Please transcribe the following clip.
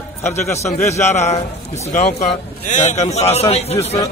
हर जगह संदेश जा रहा है इस गांव का, यहाँ का अनुशासन जिस।